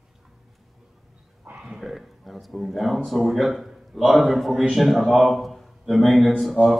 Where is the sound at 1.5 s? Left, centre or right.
Centre.